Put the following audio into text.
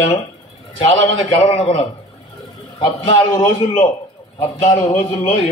చాలా మంది గెలవరనుకున్నారు. 14 రోజుల్లో.